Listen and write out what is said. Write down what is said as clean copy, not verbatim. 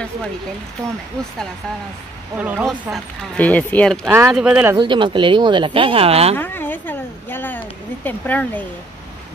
Suavitel, como me gustan las sábanas olorosas. Sí, es cierto. Ah, sí fue de las últimas que le dimos de la caja, ¿verdad? Ajá, esa ya la de temprano le.